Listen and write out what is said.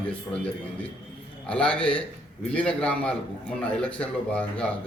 చేసుకోవడం జరిగింది. అలాగే విలీన గ్రామాలకు మొన్న ఎలక్షన్లో భాగంగా.